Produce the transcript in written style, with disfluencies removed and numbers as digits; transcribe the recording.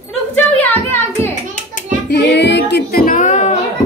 रुक जाओ, ये आगे आगे। ये कितना।